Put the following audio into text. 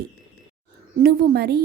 నువ్వు మరీ.